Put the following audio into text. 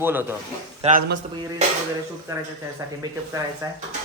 बोलवतो. तर आज मस्तपैकी रील्स वगैरे शूट करायचं, त्यासाठी मेकअप करायचा आहे.